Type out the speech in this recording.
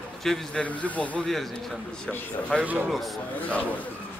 Cevizlerimizi bol bol yeriz inşallah. Hayırlı uğurlu olsun. Sağ olun.